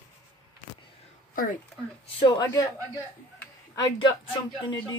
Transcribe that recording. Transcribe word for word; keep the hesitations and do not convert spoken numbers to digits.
Alright, so I got, I got something to do.